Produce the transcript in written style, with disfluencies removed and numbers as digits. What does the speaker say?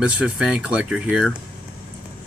Misfit Fan Collector here.